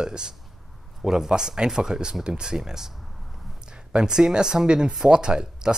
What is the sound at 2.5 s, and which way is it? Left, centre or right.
Speech, centre.